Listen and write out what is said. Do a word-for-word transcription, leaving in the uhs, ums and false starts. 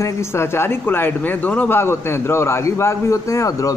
कि सहचारी कोलाइड में दोनों भाग होते हैं, द्रव रागी भाग भी होते हैं और द्रव।